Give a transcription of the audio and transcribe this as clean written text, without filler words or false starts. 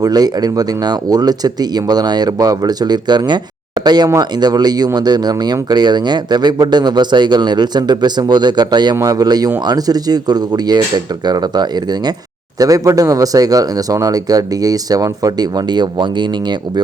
விலை அப்படின்னு பார்த்தீங்கன்னா 1,80,000 ரூபாய் விலை சொல்லியிருக்காருங்க. கட்டாயமாக இந்த விலையும் வந்து நிர்ணயம் கிடையாதுங்க. தேவைப்பட்ட விவசாயிகள் நேரில் சென்று பேசும்போது கட்டாயமாக விலையும் அனுசரித்து கொடுக்கக்கூடிய டிராக்டர் காரோட தான் இருக்குதுங்க. தேவைப்பட்ட விவசாயிகள் இந்த சோனாலிகா DI 740 வண்டியை வாங்கி நீங்கள்.